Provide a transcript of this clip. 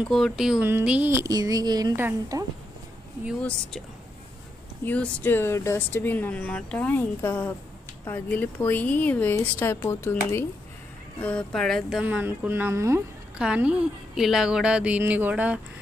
ఇంకోటి ఉంది, ఇది ఏంటంటే యూస్డ్ డస్ట్బిన్ అనమాట. ఇంకా పగిలిపోయి వేస్ట్ అయిపోతుంది, పడేద్దాం అనుకున్నాము. కానీ ఇలా కూడా దీన్ని కూడా.